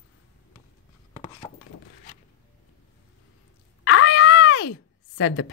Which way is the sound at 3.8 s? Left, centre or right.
Left.